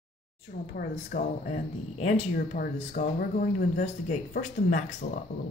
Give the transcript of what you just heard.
External part of the skull and the anterior part of the skull, we're going to investigate first the maxilla a little.